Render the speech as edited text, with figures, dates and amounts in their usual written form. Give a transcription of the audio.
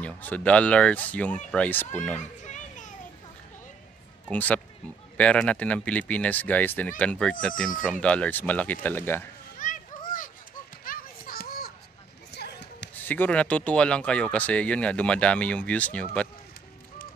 So dollars yung price po nun. Kung sa pera natin ng Pilipinas guys, then convert natin from dollars, malaki talaga. Siguro natutuwa lang kayo kasi yun nga, dumadami yung views nyo, but